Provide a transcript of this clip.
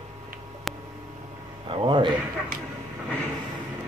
How are you?